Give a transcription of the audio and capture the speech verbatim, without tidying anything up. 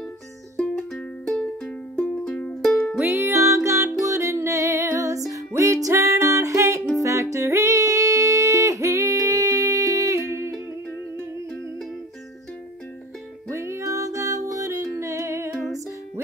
We all got wooden nails. We turn on hating factories. We all got wooden nails.